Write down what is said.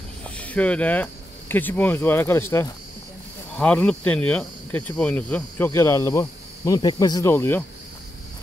Şöyle keçi boynuzu var arkadaşlar. Harnup deniyor. Keçi boynuzu. Çok yararlı bu. Bunun pekmezi de oluyor.